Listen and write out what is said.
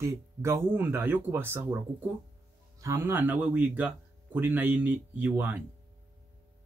Gahunda yo kubasahura kuko nta mwana we wiga kuri nayini y'iwanyu.